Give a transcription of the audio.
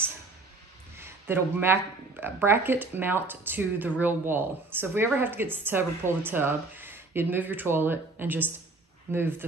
That'll bracket mount to the real wall. So if we ever have to get to the tub or pull the tub, you'd move your toilet and just move the